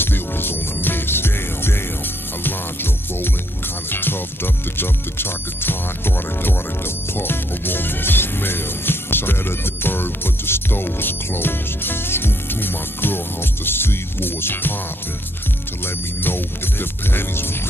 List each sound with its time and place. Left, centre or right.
0.0 s music: left
15.8 s music: left